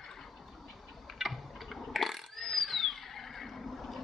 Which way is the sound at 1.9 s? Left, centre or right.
Centre.